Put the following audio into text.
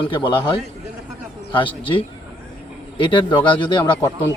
কে বলা হয় ফার্স্ট জি। এটার ডগা যদি আমরা কর্তন।